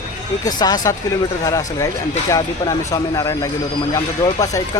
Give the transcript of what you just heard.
एक 6-7 किलोमीटर झाला असेल गाईज. आणि त्याच्या आधी पण आम्ही स्वामीनारायणला गेलो होतो. म्हणजे आमचं जवळपास एक.